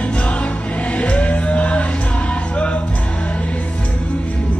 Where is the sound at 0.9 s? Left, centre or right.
Left.